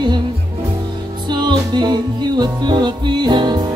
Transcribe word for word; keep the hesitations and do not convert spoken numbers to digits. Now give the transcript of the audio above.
Told me you were through with me.